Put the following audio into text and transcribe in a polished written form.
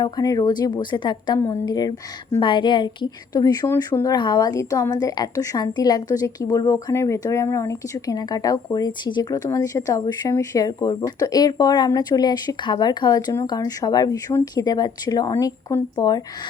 ওখানে রোজই বসে থাকতাম মন্দিরের বাইরে আর কি। তো ভীষণ সুন্দর হাওয়া দিত, আমাদের এত শান্তি লাগতো যে কি বলবো। ওখানের ভেতরে আমরা অনেক কিছু কেনাকাটাও করেছি, যেগুলো তোমাদের সাথে অবশ্যই আমি শেয়ার করব। তো এরপর আমরা চলে আসি খাবার খাওয়ার জন্য, কারণ সবার ভীষণ খিদে পাচ্ছিলো অনেকক্ষণ পর।